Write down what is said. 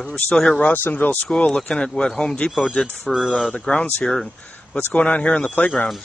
We're still here at Rawsonville School looking at what Home Depot did for the grounds here and what's going on here in the playground.